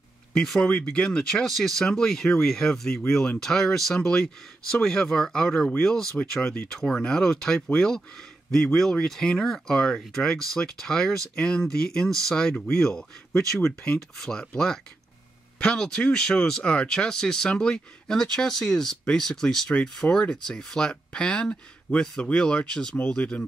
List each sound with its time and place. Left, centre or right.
0.4 s speech: centre
1.3 s speech: centre